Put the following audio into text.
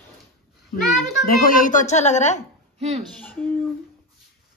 मैं भी तो देखो यही तो अच्छा लग रहा है।